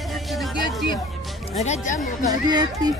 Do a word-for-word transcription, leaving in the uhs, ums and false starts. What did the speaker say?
Nageetti. Nagaa jedhamu. Nageetti.